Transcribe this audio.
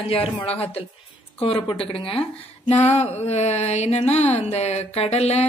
5-6 மிளகாத்தூள் கோரை போட்டுக்கிடுங்க. நான் என்னென்னா அந்த கடலை,